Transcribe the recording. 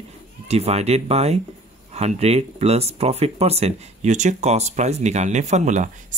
Divided by 100 plus profit percent. यो चाहिँ cost price निकाल्ने formula.